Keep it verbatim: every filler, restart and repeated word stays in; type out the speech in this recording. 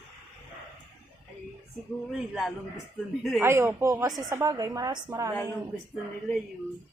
Ay, siguro eh, lalong gusto nila. Ay, opo, kasi sa bagay, maras marami. Lalong gusto nila yun.